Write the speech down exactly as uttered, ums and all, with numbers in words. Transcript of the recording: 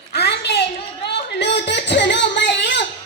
ఆంగ్లేయులు ద్రోహులు, తుచ్చులు మరియు.